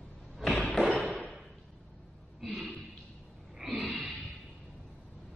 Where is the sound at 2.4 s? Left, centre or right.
Centre.